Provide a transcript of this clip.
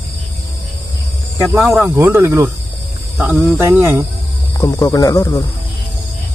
Ket mau ora gondol iki, Lur. Tak enteni ae. Muga-muga kena, Lur, Lur.